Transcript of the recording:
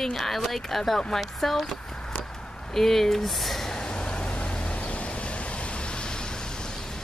Thing I like about myself is